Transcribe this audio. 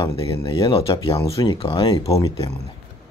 하면 되겠네. 얘는 어차피 양수니까 이 범위 때문에.